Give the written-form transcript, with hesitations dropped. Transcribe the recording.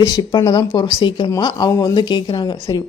Ship பண்ண தான் போகிறோம் சீக்கிரமாக. அவங்க வந்து கேட்குறாங்க, சரி.